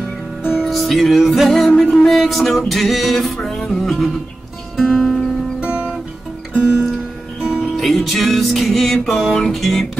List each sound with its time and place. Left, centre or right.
0.4 s music: centre
0.7 s music: centre
5.6 s music: right
7.6 s music: centre